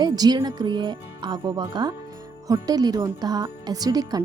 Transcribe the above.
ಜೀರ್ಣಕ್ರಿಯೆ ಆಗುವಾಗ ಹೊಟ್ಟೆಲಿರುವಂತಹ ಅಸಿಡಿಕ್.